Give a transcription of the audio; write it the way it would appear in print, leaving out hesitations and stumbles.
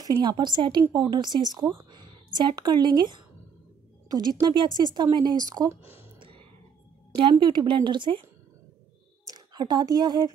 फिर यहाँ पर सेटिंग पाउडर से इसको सेट कर लेंगे। तो जितना भी एक्सेस था मैंने इसको dam beauty blender से हटा दिया है।